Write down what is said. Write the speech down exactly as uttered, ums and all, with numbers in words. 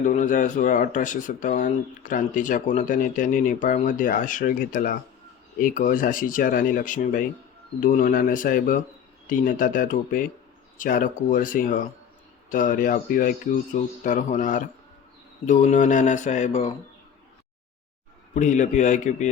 दोन हजार सोळा अठराशे सत्तावन्न क्रांतीच्या कोणत्या नेत्यांनी नेपाळमध्ये आश्रय घेतला? एक झाशीच्या राणी लक्ष्मीबाई, दोन नानासाहेब, तीन तात्या टोपे, चार कुंवरसिंह. तर या पी वाय क्यूचं उत्तर होणार दोन नानासाहेब. पुढील P Y Q P.